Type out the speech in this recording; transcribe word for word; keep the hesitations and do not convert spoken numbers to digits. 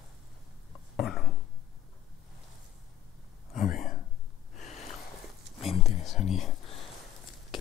¿O no? Muy bien. Me interesaría que